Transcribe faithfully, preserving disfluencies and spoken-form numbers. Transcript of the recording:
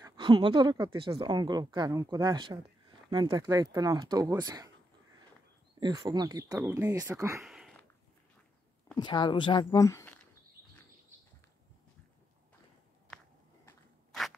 A madarakat és az angolok káromkodását. Mentek le éppen a tóhoz. Ők fognak itt aludni éjszaka. Egy hálózsákban.